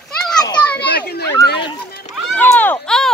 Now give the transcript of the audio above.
Get back in there, man. Oh, oh.